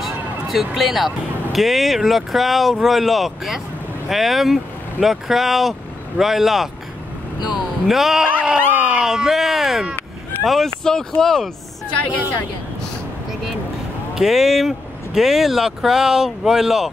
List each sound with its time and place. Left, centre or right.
0.0 s speech: centre
8.5 s a sound: right
9.1 s a sound: centre
10.4 s speech: centre
10.8 s speech: centre
14.1 s speech: centre